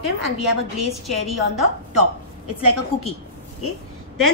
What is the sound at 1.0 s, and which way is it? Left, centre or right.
A woman's voice, centre.